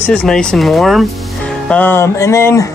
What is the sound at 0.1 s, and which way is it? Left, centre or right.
Speech, centre.